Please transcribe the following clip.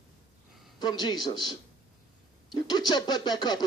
From Jesus. You get your butt back up.